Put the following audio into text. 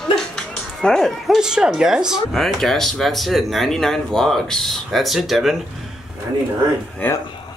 All right, nice job, guys. All right, guys, so that's it. 99 vlogs. That's it, Devin. 99. Yep.